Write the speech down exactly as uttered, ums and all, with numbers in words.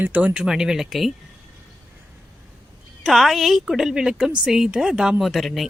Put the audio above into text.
தோன்றும் அணிவிளக்கை, தாயை குடல் விளக்கம் செய்த தாமோதரனை.